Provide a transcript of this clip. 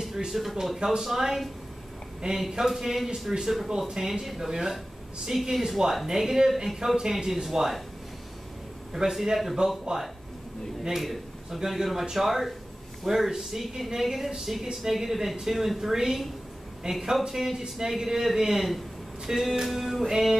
The reciprocal of cosine, and cotangent is the reciprocal of tangent, but we know secant is what? Negative, and cotangent is what? Everybody see that? They're both what? Negative. So I'm going to go to my chart. Where is secant negative? Secant's negative in 2 and 3, and cotangent's negative in 2 and